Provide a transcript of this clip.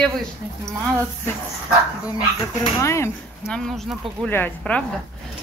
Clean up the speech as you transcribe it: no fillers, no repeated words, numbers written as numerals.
Все вышли. Молодцы. Домик закрываем. Нам нужно погулять, правда?